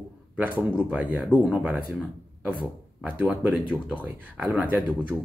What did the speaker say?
platform group dzia, ɖo wò nɔmba le afi ma. Evɔ mate ŋu akpe ɖe ŋutiwò tɔxɛ ale be nàte ado go tso.